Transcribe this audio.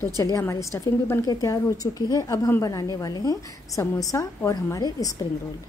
तो चलिए हमारी स्टफिंग भी बनके तैयार हो चुकी है। अब हम बनाने वाले हैं समोसा और हमारे स्प्रिंग रोल।